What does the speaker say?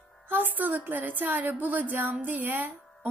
Hastalıklara çare bulacağım diye.